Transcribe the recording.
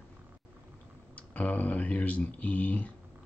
Here's an E.